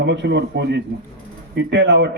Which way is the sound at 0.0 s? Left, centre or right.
Right.